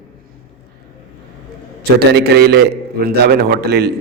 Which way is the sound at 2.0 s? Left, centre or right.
Right.